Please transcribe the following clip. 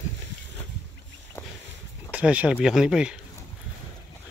تھریشر بھی آندی پئی۔